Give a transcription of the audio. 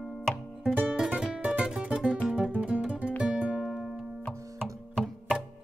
(no speech)